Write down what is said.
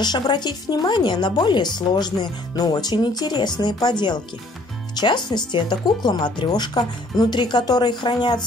Можешь обратить внимание на более сложные, но очень интересные поделки. В частности, это кукла-матрешка, внутри которой хранятся